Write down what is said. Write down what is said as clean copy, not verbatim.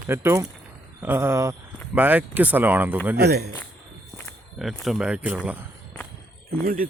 ഏറ്റവും ബാക്ക് സ്ഥലമാണെന്ന് തോന്നുന്നു അല്ലേ? അതെ. ഏറ്റവും ബാക്കിലുള്ള കമ്മ്യൂണിറ്റി.